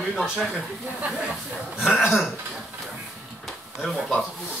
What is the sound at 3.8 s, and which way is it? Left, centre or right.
Speech, centre.